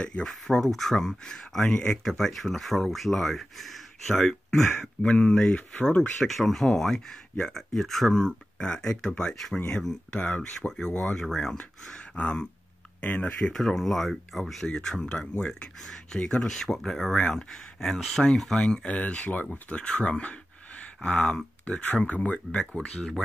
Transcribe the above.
Your throttle trim only activates when the throttle's low. So when the throttle sticks on high, your trim activates when you haven't swapped your wires around. And if you put it on low, obviously your trim don't work. So you've got to swap that around. And the same thing is like with the trim. The trim can work backwards as well.